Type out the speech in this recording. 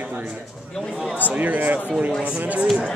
So you're at 4,100.